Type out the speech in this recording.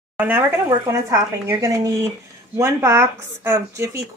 Now we're going to work on a topping. You're going to need one box of Jiffy.